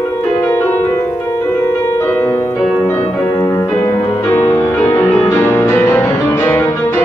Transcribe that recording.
(no speech)